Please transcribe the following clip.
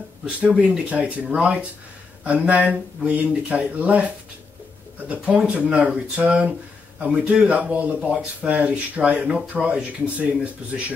We'll still be indicating right, and then we indicate left at the point of no return, and we do that while the bike's fairly straight and upright, as you can see in this position.